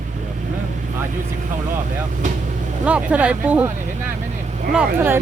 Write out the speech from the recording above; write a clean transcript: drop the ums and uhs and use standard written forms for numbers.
อายุสิเข้ารอบแล้ว รอบเท่าไหร่ปู่ เห็นหน้าไหมนี่ รอบเท่าไหร่